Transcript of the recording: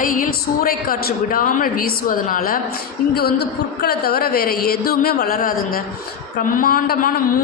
மலையில் சூறைக்காற்று விடாமல் வீசுவதனால இங்கே வந்து புற்களை தவிர வேறு எதுவுமே வளராதுங்க. பிரம்மாண்டமான.